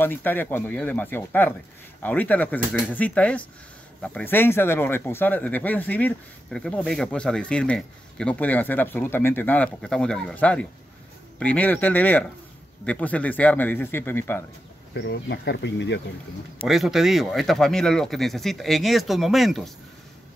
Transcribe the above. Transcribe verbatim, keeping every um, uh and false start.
Humanitaria cuando ya es demasiado tarde. Ahorita lo que se necesita es la presencia de los responsables de Defensa Civil, pero que no venga pues a decirme que no pueden hacer absolutamente nada porque estamos de aniversario. Primero está el deber, después el desear, me dice siempre mi padre. Pero una carpa inmediata ahorita, ¿no? Por eso te digo, esta familia lo que necesita en estos momentos.